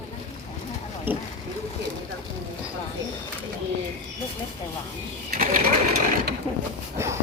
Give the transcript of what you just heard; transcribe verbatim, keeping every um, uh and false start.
น้ำพริกของให้อร่อยมาก หวานดีลูกเล็กแต่หวาน